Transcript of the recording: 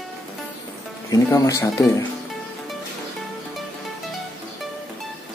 Ini kamar satu ya.